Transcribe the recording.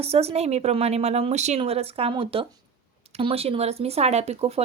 तसंच नेहमीप्रमाणे मला मशीनवरच काम होतं. मशीनवरच मी साड्या पिको फॉल.